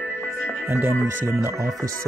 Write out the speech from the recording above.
And then we see them in the office.